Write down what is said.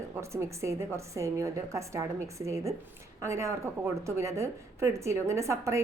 കുറച്ച് മിക്സ് ചെയ്ത് കുറച്ച് സേമിയോന്റെ കസ്റ്റാർഡും മിക്സ് ചെയ്ത് അങ്ങനെ അവർക്കൊക്കെ കൊടുത്തു. പിന്നെ അത് ഫ്രിഡ്ജിലും ഇങ്ങനെ സെപ്പറേറ്റ്.